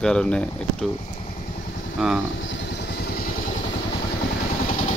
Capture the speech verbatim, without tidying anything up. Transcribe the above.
কারণে একটু।